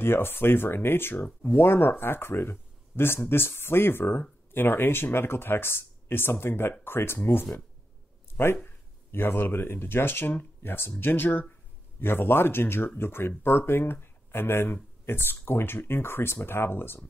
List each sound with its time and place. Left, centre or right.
0.0 s speech: left
8.6 s speech: left